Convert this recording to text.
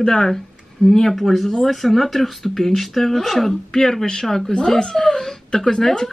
Да, не пользовалась. Она трехступенчатая вообще. Вот первый шаг здесь такой, знаете,